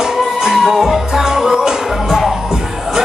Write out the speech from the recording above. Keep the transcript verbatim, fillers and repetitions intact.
Old town road, I'm gone.